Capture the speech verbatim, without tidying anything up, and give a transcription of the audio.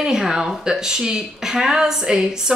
Anyhow, she has a